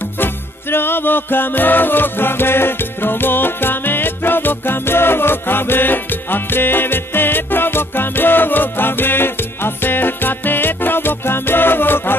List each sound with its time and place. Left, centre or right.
0.2 s music: left